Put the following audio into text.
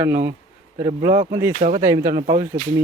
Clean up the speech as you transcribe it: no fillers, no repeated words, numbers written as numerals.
मित्रांनो, तर ब्लॉगमध्ये स्वागत आहे मित्रांनो. पाहू शकता तुम्ही.